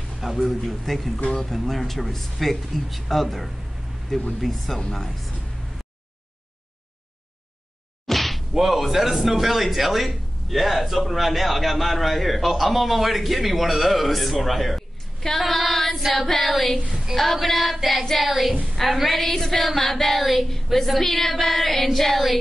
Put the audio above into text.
I really do. If they can grow up and learn to respect each other, it would be so nice. Whoa, is that a Snopelli deli? Yeah, it's open right now. I got mine right here. Oh, I'm on my way to get me one of those. There's one right here. Come on, Snopelli, open up that deli. I'm ready to fill my belly with some peanut butter and jelly.